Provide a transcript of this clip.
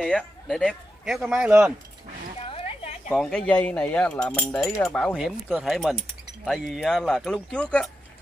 Để kéo cái máy lên. Còn cái dây này á, là mình để bảo hiểm cơ thể mình. Tại vì là cái lúc trước á.